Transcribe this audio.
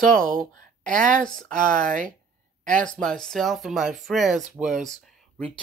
So, as I asked myself and my friends was